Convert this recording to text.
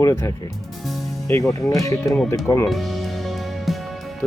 পড়ে থাকে। এই ঘটনা শীতের মধ্যে কমন। তো।